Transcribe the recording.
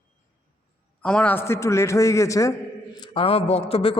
আমার আসতে একটু লেট হয়ে গেছে আর আমার বক্তব্যে।